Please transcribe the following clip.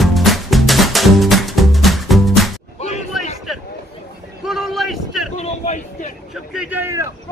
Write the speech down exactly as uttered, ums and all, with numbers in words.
قولوا الله يستر، قولوا الله يستر، قولوا الله يستر. شوف كي دايرة.